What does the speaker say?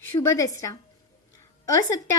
शुभ दसरा. असत्या.